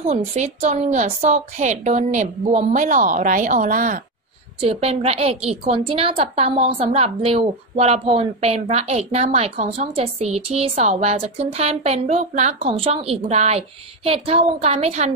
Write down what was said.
หุ่นฟิตจนเหงื่อโซกเหตุโดนเหน็บบวมไม่หล่อไร้ออร่า ถือเป็นพระเอกอีกคนที่น่าจับตามองสำหรับริว วรพลเป็นพระเอกหน้าใหม่ของช่องเจ็ดสีที่ส่อแววจะขึ้นแท่นเป็นลูกรักของช่องอีกราย เหตุเข้าวงการไม่ทัน